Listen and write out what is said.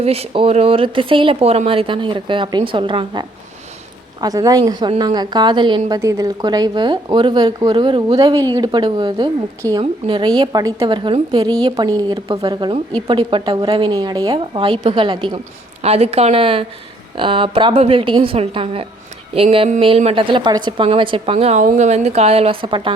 ஒரு திசையில் போகிற மாதிரி தானே இருக்குது அப்படின்னு சொல்கிறாங்க. அதை தான் இங்கே சொன்னாங்க. காதல் என்பது இதில் குறைவு. ஒருவருக்கு ஒருவர் உதவியில் ஈடுபடுவது முக்கியம். நிறைய படித்தவர்களும் பெரிய பணியில் இருப்பவர்களும் இப்படிப்பட்ட உறவினை அடைய வாய்ப்புகள் அதிகம். அதுக்கான ப்ராபபிலிட்டியும் சொல்லிட்டாங்க. எங்கள் மேல் மட்டத்தில் படிச்சிருப்பாங்க, வச்சுருப்பாங்க, அவங்க வந்து காதல் வசப்பட்டாங்க.